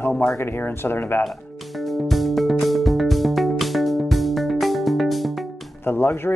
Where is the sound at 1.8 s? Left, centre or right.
Centre.